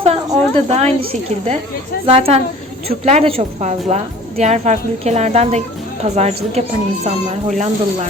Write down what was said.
Orada da aynı şekilde zaten Türkler de çok fazla. Diğer farklı ülkelerden de pazarcılık yapan insanlar, Hollandalılar.